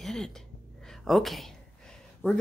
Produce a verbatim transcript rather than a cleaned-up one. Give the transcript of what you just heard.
Did it. Okay. We're